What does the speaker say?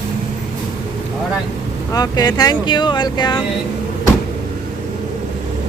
Alright. Okay, thank you, welcome. Okay.